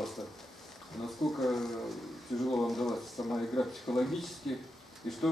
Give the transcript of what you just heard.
Насколько тяжело вам далась сама игра психологически и что